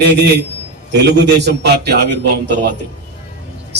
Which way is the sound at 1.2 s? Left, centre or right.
Right.